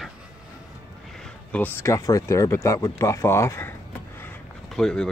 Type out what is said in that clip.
Little scuff right there, but that would buff off. Completely.